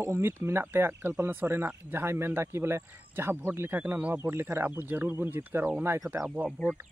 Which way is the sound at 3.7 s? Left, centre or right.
Right.